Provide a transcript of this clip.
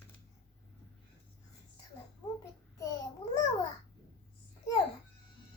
Tamam, bu bitti. Bu ne var? Bu ne var?